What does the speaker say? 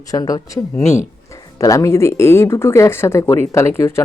উচ্চারণটা হচ্ছে নি। তাহলে আমি যদি এই দুটোকে একসাথে করি তাহলে কি উচ্চারণ?